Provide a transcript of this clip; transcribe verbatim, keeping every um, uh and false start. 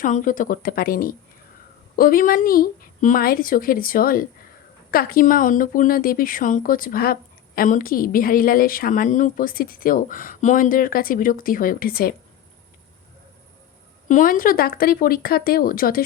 সংযত করতে পারেনি। অভিমানী মায়ের চোখের জল, কাকিমা অন্নপূর্ণা দেবীর সংকোচ ভাব, এমনকি বিহারীলালের সামান্য উপস্থিতিতেও মহেন্দ্রের কাছে বিরক্তি হয়ে উঠেছে। মহেন্দ্র ডাক্তারি পরীক্ষাতেও যথেষ্ট।